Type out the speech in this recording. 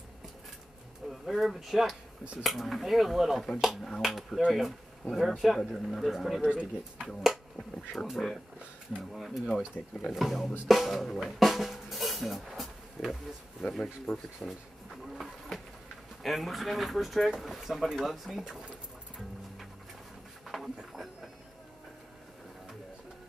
Verb check. This is why I hear a little. I budget an hour per There we go. tune. But I also Verb check. budget another That's pretty verby. hour just to get going. I'm sure. Yeah. You know, it always takes, we gotta get all this stuff out of the way. You know. Yep, that makes perfect sense. And what's the name of the first track? Somebody Loves Me?